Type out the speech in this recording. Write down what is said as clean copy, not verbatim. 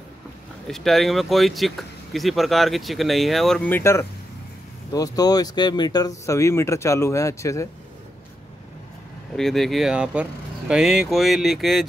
Steering में कोई चिक, किसी प्रकार की चिक नहीं है। और मीटर दोस्तों, इसके मीटर सभी मीटर चालू हैं अच्छे से। और ये देखिए यहाँ पर कहीं कोई लीकेज।